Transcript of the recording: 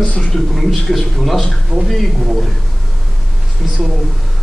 Срещу икономическия шпионаж какво ви говори? В смисъл,